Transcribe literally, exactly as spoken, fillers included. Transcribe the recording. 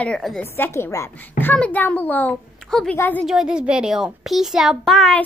Or the second rap? Comment down below. Hope you guys enjoyed this video. Peace out. Bye.